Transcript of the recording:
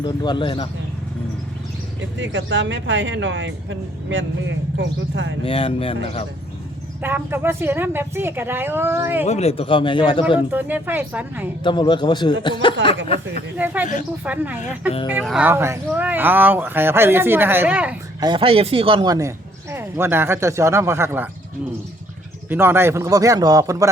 ด่วนๆเลยเนาะ FC ก็ตามแม่ไพให้หน่อยเพิ่นแม่นมือโค้งสุดท้ายนะ แม่นแม่นนะครับ ตามกับว่าซื้อน้ำแบบซี่ก็ได้โอ้ย โอ้ยเป็นเลขตัวเก่าแม่อย่าว่าแต่เพิ่น ตัวนี้ไฟฝันให้ ตำรวจก็บ่ซื้อ แต่ผู้มาทายกับบ่ซื้อเด้ ได้ไฟเป็นผู้ฝันให้อะ เออเอาให้ เอาให้อภัย FC นะให้อภัย FC ก่อนงวดนี่ เออ งวดหน้าเขาจะเสียน้ำมาคักล่ะพี่น้องได้เพิ่นก็บ่แพงดอกเพิ่นบ่